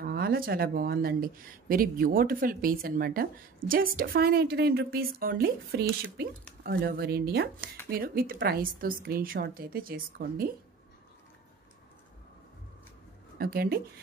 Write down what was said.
చాలా చాలా బాగుందండి. Very beautiful piece అనమాట. Just 599 rupees only, free shipping all over India. మీరు విత్ ప్రైస్తో స్క్రీన్ షాట్ అయితే చేసుకోండి. ఓకే అండి.